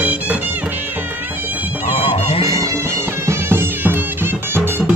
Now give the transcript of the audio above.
ہاں جی۔